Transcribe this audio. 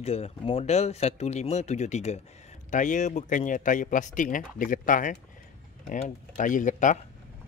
Model 1573. Tayar bukannya tayar plastik eh, dia getah eh. Tayar getah.